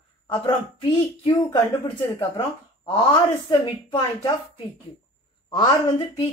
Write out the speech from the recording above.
அப்புறம் PQ கண்டுபிடிச்சதுக்கு அப்புறம் R is the mid point of PQ. R வந்து